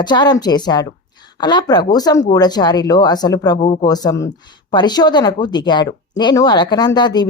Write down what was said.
ప్రచారం చేశాడు. అలా ప్రగూసం గూఢచారిలో అసలు ప్రభువు కోసం పరిశోధనకు దిగాడు. నేను అలకనందాదేవి.